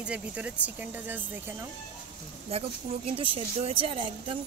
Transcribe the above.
যে ভিতরের চিকেনটা জাস্ট দেখে নাও, দেখো পুরো কিন্তু সেদ্ধ হয়েছে আর একদম।